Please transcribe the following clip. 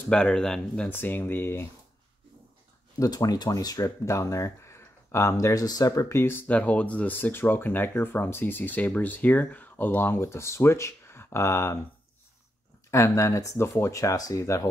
Better than seeing the 2020 strip down there. There's a separate piece that holds the 6-row connector from CCSabers here, along with the switch. And then it's the full chassis that